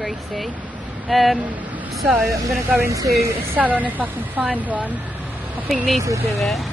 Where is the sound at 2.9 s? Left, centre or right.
Right.